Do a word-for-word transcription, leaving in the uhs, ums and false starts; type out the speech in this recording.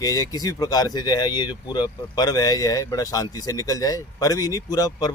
कि ये किसी भी प्रकार से जो है ये जो पूरा पर्व है, यह है बड़ा शांति से निकल जाए। पर्व ही नहीं, पूरा पर्व।